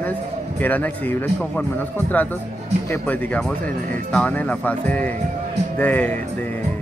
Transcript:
Que eran exigibles conforme unos contratos que pues digamos estaban en la fase de